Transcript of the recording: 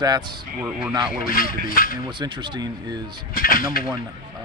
Stats were not where we need to be. And what's interesting is our number one